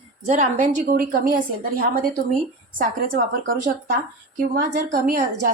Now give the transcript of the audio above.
जर आंब्यांची गोडी कमी असेल तर ह्यामध्ये तुम्ही साखरेचा वापर करू शकता किंवा जर कमी जास्त.